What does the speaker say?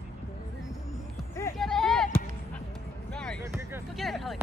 Get it! Nice. Good, good, good. Go get it, Alex.